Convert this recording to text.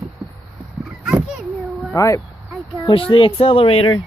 All right, push the accelerator.